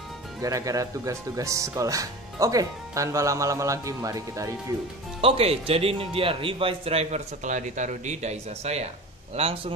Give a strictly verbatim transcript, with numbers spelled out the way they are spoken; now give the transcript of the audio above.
Gara-gara tugas-tugas sekolah. Oke, tanpa lama-lama lagi mari kita review. Oke, jadi ini dia Revice Driver setelah ditaruh di Daiza saya. Langsung.